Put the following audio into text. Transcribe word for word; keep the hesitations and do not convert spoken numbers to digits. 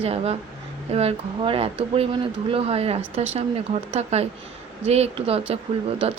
যাওয়া। এবার ঘর এত পরিমাণে ধুলো হয় রাস্তার সামনে ঘর থাকায়, যে একটু দরজা খুলবো, দরজা।